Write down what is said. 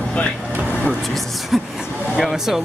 Oh Jesus. Got myself.